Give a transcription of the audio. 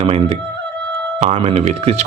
ఆమెను వెతికి.